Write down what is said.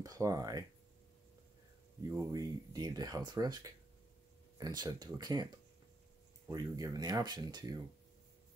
Comply, you will be deemed a health risk and sent to a camp where you were given the option to.